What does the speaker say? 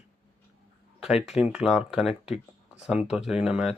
Caitlin Clark Connecticut సన్తో జరిగిన match.